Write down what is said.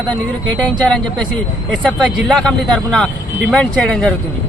నిధులు కేటాయించాలని చెప్పేసి ఎస్ఎఫ్ఐ జిల్లా కమిటీ తరఫున డిమాండ్ చేయడం జరుగుతుంది.